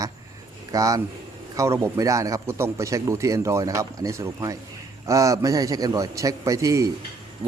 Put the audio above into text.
การเข้าระบบไม่ได้นะครับ ก็ต้องไปเช็คดูที่ Android นะครับ อันนี้สรุปให้ ไม่ใช่เช็ค Android เช็คไปที่